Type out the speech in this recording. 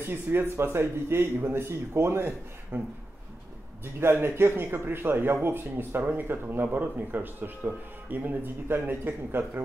Свет, спасай детей и выноси иконы. Дигитальная техника пришла. Я вовсе не сторонник этого. Наоборот, мне кажется, что именно дигитальная техника открывает.